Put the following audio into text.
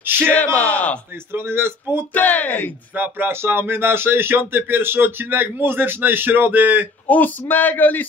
Siema! Z tej strony zespół Taint! Zapraszamy na 61. odcinek Muzycznej Środy 8.